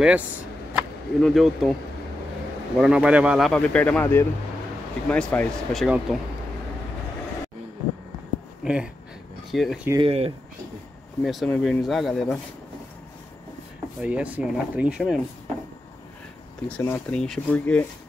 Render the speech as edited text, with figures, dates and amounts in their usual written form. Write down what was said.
S e não deu o tom. Agora nós vai levar lá pra ver perto da madeira. O que que nós faz pra chegar no tom? É, aqui é começando a envernizar, galera. Aí é assim, ó, na trincha mesmo. Tem que ser na trincha porque